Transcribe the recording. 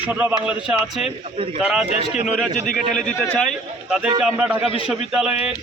বাংলাদেশে আছে, তারা দেশকে নৈরাজ্যের দিকে ঠেলে দিতে চায়। তাদেরকে আমরা ঢাকা বিশ্ববিদ্যালয়ের।